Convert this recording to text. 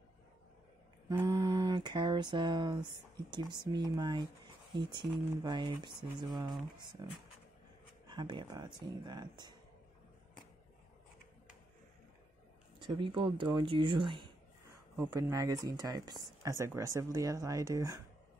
Ah, carousels. It gives me my 18 vibes as well, so happy about seeing that. So people don't usually open magazine types as aggressively as I do.